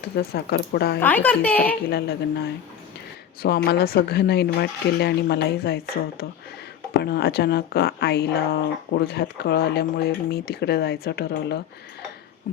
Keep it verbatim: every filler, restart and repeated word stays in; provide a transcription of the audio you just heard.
त्याचा साखरपुडा आहे, तर तीस तारखेला लग्न आहे. सो आम्हाला सगळ्यांना इन्व्हाइट केले आणि मलाही जायचं होतं, पण अचानक आईला गुडघ्यात कळ आल्यामुळे मी तिकडे जायचं ठरवलं.